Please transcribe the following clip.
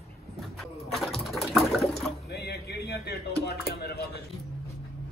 نہیں، ایہہ کیہڑیاں ٹیٹو پارٹیاں میرے واسطے؟